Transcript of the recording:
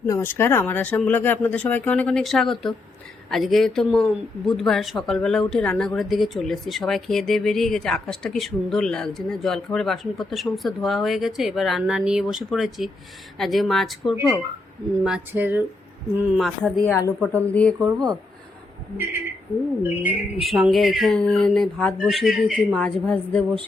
নমস্কার, আমার আসাম ব্লগে আপনাদের সবাইকে অনেক অনেক স্বাগত। আজকে তো বুধবার, সকালবেলা উঠে রান্নাঘরের দিকে চলে এসেছি। সবাই খেয়ে দিয়ে বেরিয়ে গেছে। আকাশটা কি সুন্দর লাগছে না? জলখাবারের বাসনপত্র সমস্ত ধোয়া হয়ে গেছে, এবার রান্না নিয়ে বসে পড়েছি। আজকে মাছ করব, মাছের মাথা দিয়ে আলু পটল দিয়ে করব। সঙ্গে এখানে ভাত বসিয়ে দিয়েছি, মাছ ভাজতে বসে।